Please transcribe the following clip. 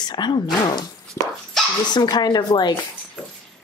I don't know. Is this some kind of like